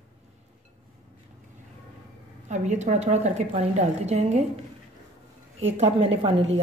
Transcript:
अब ये थोड़ा थोड़ा करके पानी डालते जाएंगे। 1 कप मैंने पानी लिया।